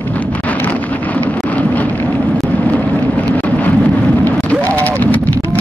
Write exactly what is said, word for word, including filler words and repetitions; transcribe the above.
(no speech)